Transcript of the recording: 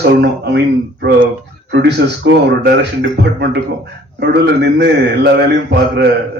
சொல்லணும். ஐ மீன், ப்ரொடியூசர்ஸ்க்கும் ஒரு டைரக்ஷன் டிபார்ட்மெண்ட்டுக்கும் நடுவில் நின்று எல்லா வேலையும் பார்க்குற.